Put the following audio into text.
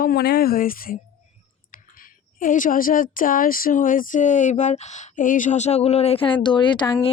মনে হয় হয়েছে। এই শশার চাষ হয়েছে। এবার এই শশাগুলোর এখানে দড়ি টাঙিয়ে।